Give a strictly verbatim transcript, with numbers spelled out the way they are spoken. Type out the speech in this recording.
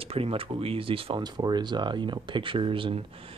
Pretty much what we use these phones for is, uh, you know, pictures and.